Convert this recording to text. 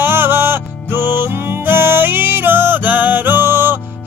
はどんな色だろう。